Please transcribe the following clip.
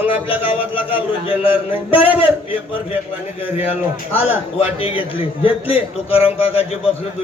मग आपल्या गावातला घाबरून येणार नाही. बरोबर. पेपर फेकला आणि घरी आलो. आला. वाटी घेतली. घेतली. तुकाराम काकाची बकरी.